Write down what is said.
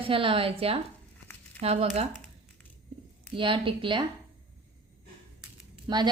अशा लावायच्या. ह्या बघा, या टिकल्या माझ्या.